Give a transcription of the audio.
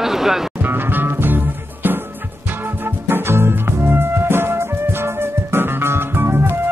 It's good.